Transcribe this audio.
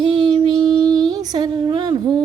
దేవీ సర్వభూ.